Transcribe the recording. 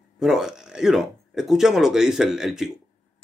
Pero, you know, escuchemos lo que dice el chivo.